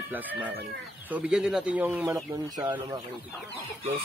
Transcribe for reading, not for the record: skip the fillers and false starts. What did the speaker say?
Plus mga kanitig. So bigyan din natin yung manok dun sa ano mga kanitig. Yung